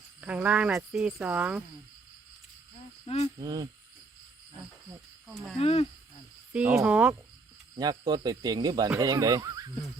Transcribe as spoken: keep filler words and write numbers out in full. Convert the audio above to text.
ข้างล่างน่ะสี่สอง อืม อืม สี่หก ยักษ์ตัวไปเตียงนี่บัดนี้เฮ็ดจังได